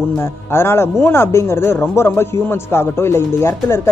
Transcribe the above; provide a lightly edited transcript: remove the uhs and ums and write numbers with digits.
உண்மை. அதனால மூன் அப்படிங்கிறது ரொம்ப ரொம்ப ஹியூமன்ஸ்க்காகட்டும் இல்லை இந்த இடத்துல இருக்க